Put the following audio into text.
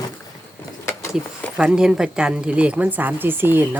ที่ฝันเห็นพระจันทร์ที่เลขมัน344เนาะ